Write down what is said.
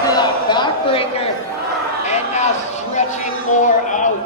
Backbreaker, and now stretching Moore out.